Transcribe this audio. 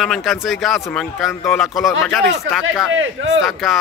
Mancanza di gas, mancando la colonna, magari stacca.